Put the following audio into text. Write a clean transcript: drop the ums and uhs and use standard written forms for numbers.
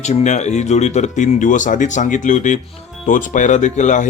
चिमण्या ही जोडी तर 3 दिवस आधीच सांगितली होती, तोच पायरा देखील आहे.